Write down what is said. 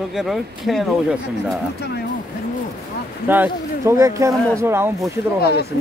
조개를 캐 놓으셨습니다. 자, 조개 캐는 모습을 한번 보시도록 하겠습니다.